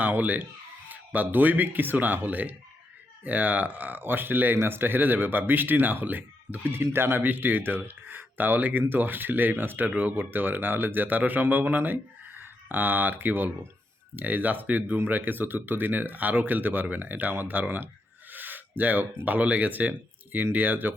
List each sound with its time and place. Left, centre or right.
0.0 s speech: right